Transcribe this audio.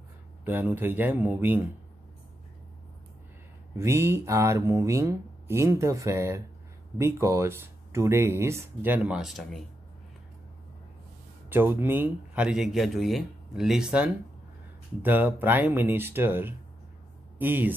તો એનું થઈ જાય moving. We are moving in the fair because today is Janmashtami. 14મી ખાલી જગ્યા જોઈએ. Listen, the Prime Minister is.